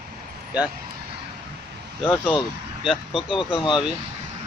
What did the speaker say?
Gel. Dört oğlum. Gel kokla bakalım abi.